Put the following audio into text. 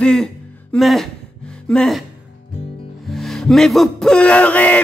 Vu, mais vous pleurez.